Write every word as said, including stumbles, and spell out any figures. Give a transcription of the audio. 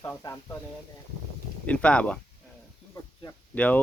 สองสามต้นนี้เนี่ย ดินฟ้าบ่ เออ เดี๋ยว